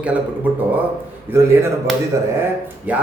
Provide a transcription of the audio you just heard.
ಎಲ್ಲ ಬಿಟ್ಬಿಟ್ಟು ಇದರಲ್ಲಿ ಏನೇನು ಬರೆದಿದ್ದಾರೆ.